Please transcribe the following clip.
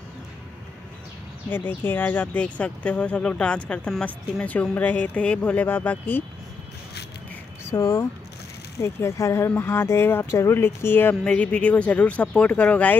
ये देखिए गाइस, आप देख सकते हो सब लोग डांस करते मस्ती में झूम रहे थे भोले बाबा की। सो देखिए हर हर महादेव आप ज़रूर लिखिए और मेरी वीडियो को ज़रूर सपोर्ट करो गाइस।